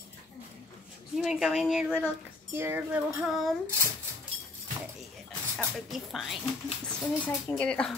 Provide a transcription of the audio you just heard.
You want to go in your little home? Yeah, that would be fine. As soon as I can get it.